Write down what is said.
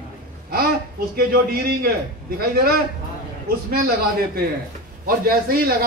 हाँ, उसके जो डी रिंग है दिखाई दे रहा है, उसमें लगा देते हैं। और जैसे ही लगा।